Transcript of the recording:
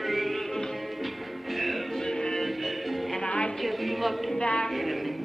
And I just looked back at him and